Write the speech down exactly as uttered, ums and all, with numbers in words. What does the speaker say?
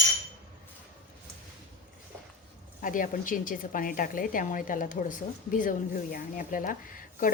आधी आपण चिंचेचं पाणी टाकलं आहे, त्यामुळे त्याला थोडंसं भिजवून घेऊया आणि आपल्याला कडक.